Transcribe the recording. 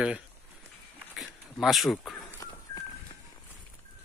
মাসুক।